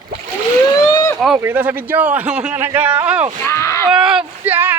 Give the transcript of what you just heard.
Oh, kita sa video ang mga naga. Oh. Oh, yeah.